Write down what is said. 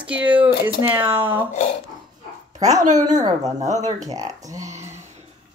Rescue is now proud owner of another cat.